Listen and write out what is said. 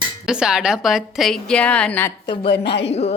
5:30 થઈ ગયા અને આજ તો બનાવ્યું.